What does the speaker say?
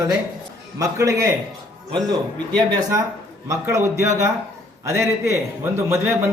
ಮಕ್ಕಳಿಗೆ ಒಂದು ವಿದ್ಯಾಭ್ಯಾಸ, ಮಕ್ಕಳ ಉದ್ಯೋಗ, ಅದೇ ರೀತಿ ಒಂದು ಮದುವೆ ಬಂದ.